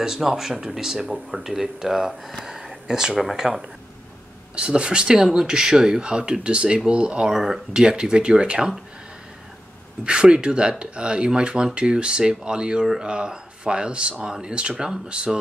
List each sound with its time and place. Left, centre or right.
0.0 s speech: centre
4.6 s speech: right
7.3 s speech: centre
10.0 s speech: centre